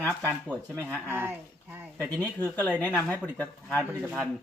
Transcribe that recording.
งับการปวดใช่ไหมฮะอา ใช่ใช่ แต่ทีนี้คือก็เลยแนะนำให้ผลิตภัณฑ์